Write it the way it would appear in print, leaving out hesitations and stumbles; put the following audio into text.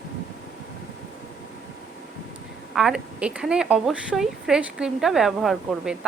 আর এখানে অবশ্যই ফ্রেশ ক্রিমটা ব্যবহার করবে।